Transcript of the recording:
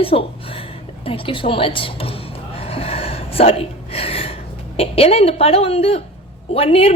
So thank you so much. Sorry, ஏன்னா இந்த படம் வந்து ஒன் இயர்.